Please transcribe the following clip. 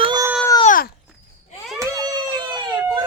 2, 3.